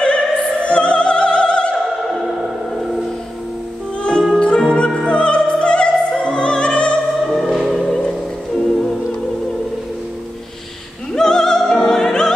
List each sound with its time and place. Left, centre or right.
0.0 s opera: left
2.0 s music: centre
4.0 s music: centre
7.3 s music: centre
11.1 s music: centre